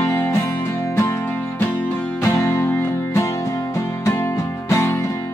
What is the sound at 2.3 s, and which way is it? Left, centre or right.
Music, left.